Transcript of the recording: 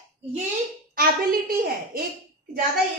ये एबिलिटी है, एक ज्यादा।